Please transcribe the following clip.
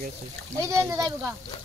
এই যে এনে যাইবো গা।